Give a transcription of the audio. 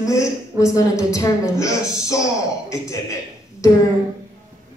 Was going to determine leur sort éternel. Their